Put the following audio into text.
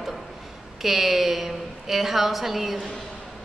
Que he dejado salir.